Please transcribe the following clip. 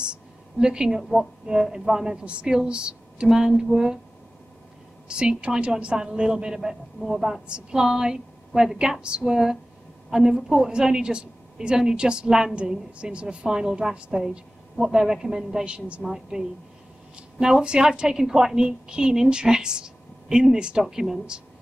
Looking at what the environmental skills demand were, trying to understand a little bit more about supply, where the gaps were, and the report is only just landing, it's in sort of final draft stage, what their recommendations might be. Now, obviously, I've taken quite a keen interest in this document.